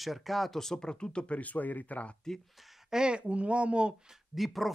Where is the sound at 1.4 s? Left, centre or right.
Left.